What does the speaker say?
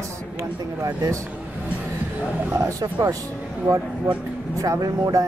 One thing about this. So of course, what travel mode I